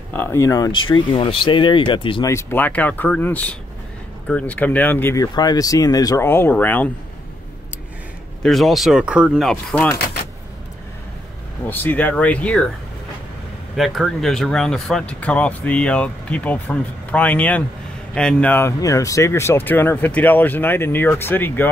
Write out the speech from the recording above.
You know, in the street, you want to stay there. You got these nice blackout curtains. Curtains come down, give you your privacy, and those are all around. There's also a curtain up front. We'll see that right here. That curtain goes around the front to cut off the people from prying in, and you know, save yourself $250 a night in New York City. Go